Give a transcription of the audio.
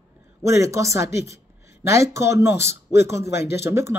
wey dem dey call Sadiq, na him call nurse wey come give her injection. Make una.